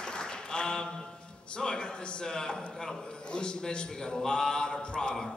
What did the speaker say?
So I got this, Lucy mentioned we got a lot of product.